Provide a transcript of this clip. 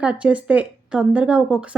Cut చేస్తే తొందరగా ఒక్కొక్కసారి.